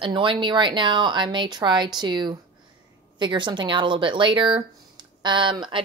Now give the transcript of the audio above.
annoying me right now. I may try to figure something out a little bit later. I